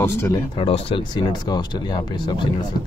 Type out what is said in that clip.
Hostel है, third hostel, seniors का hostel, यहाँ पे सब सीनियर्स रहते।